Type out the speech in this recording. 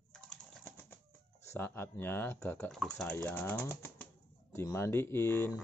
Saatnya gagakku sayang dimandiin.